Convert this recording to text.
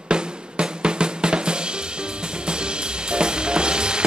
(no speech)